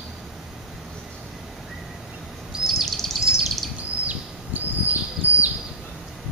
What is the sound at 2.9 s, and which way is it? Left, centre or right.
Bird, centre.